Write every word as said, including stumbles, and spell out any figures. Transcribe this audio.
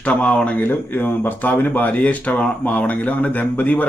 ഇഷ്ടമാവണമെങ്കിലും, ഭർത്താവിന് ഭാര്യയെ ഇഷ്ടമാവണമെങ്കിലും, അങ്ങനെ ദമ്പതിപരമായ.